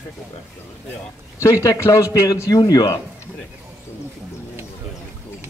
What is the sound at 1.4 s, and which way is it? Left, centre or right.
Speech, left.